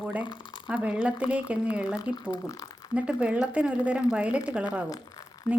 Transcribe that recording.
കൂടെ ആ വെള്ളത്തിലേക്കങ്ങ് ഇളകിപ്പോകും. എന്നിട്ട് വെള്ളത്തിന് ഒരുതരം വയലറ്റ് കളറാകും.